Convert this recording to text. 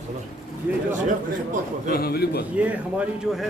ये हमारी जो है।